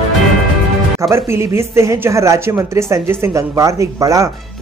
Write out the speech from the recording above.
खबर पीलीभीत से है, जहां राज्य मंत्री संजय सिंह गंगवार ने एक बड़ा